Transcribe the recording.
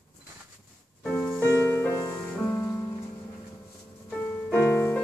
(no speech)